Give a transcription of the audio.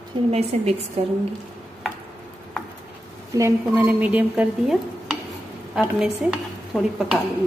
फिर मैं इसे मिक्स करूँगी। फ्लेम को मैंने मीडियम कर दिया। अब मैं इसे थोड़ी पका लूँगी।